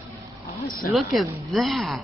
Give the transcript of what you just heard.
Awesome. Look at that.